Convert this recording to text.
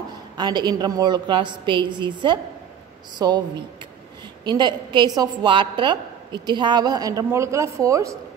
and intermolecular space is so weak. In the case of water, it have an intermolecular force.